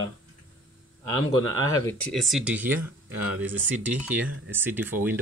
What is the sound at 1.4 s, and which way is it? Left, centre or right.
Speech, right.